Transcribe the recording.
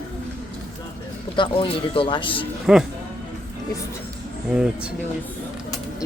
Bu da 17 dolar. Üst. Evet. Bluz.